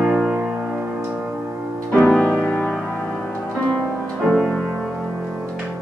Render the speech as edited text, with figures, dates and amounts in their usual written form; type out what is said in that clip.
(no speech)